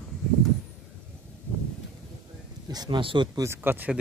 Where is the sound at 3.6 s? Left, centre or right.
Right.